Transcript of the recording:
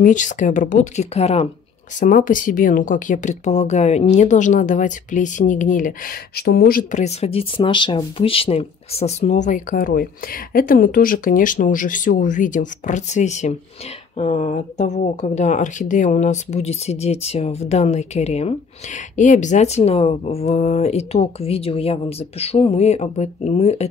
Химической обработки кора сама по себе, ну, как я предполагаю, не должна давать плесени, гнили, что может происходить с нашей обычной сосновой корой. Это мы тоже, конечно, уже все увидим в процессе того, когда орхидея у нас будет сидеть в данной коре. И обязательно в итог видео я вам запишу, мы